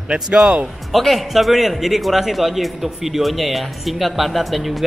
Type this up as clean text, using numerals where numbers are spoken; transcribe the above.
Let's go. Oke, Sahabat Pionir, jadi kurasa itu aja untuk videonya ya. Singkat, padat, dan juga